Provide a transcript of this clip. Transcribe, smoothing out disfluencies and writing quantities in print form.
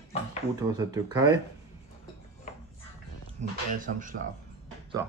Das Gute aus der Türkei. Und er ist am Schlafen. So.